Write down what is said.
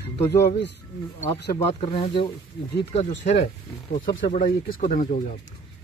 तो जो अभी आपसे बात कर रहे हैं, जो जीत का जो श्रेय है तो सबसे बड़ा ये किसको देना चाहोगे आप?